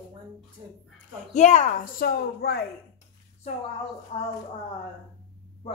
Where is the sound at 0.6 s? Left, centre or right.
Centre.